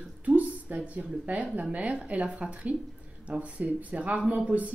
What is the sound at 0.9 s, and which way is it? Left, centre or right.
Speech, right.